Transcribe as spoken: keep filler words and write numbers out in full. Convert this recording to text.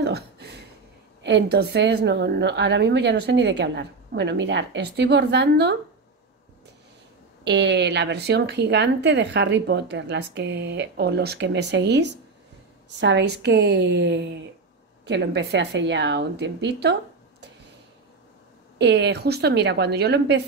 Entonces, no, no, ahora mismo ya no sé ni de qué hablar. Bueno, mirad, estoy bordando eh, la versión gigante de Harry Potter. Las que, o los que me seguís, sabéis que, que lo empecé hace ya un tiempito. Eh, justo, mira, cuando yo lo empecé,